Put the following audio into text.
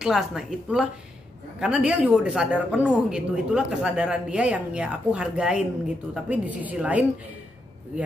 Ikhlas. Nah itulah, karena dia juga udah sadar penuh gitu, itulah kesadaran dia yang ya aku hargain gitu. Tapi di sisi lain ya.